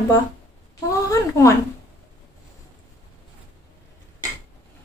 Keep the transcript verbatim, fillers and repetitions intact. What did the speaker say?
บ่ ฮ้อนฮ้อน